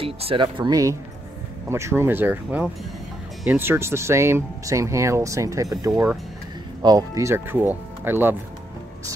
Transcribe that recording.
Seat set up for me. How much room is there? Well, inserts the same, same handle, same type of door. Oh, these are cool. I love.